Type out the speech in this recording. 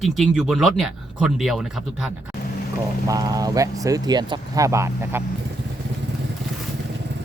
จริง ๆ อยู่บนรถเนี่ยคนเดียวนะครับทุกท่านนะครับ ก็มาแวะซื้อเทียนสัก 5 บาทนะครับ